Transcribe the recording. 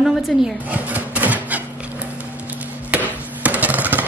Know what's in here.